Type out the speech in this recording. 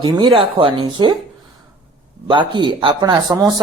ધીમી રાખવાની છે. બાકી આપણા સમોસા.